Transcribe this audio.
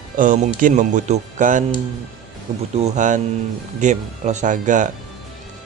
Mungkin membutuhkan kebutuhan game Lost Saga.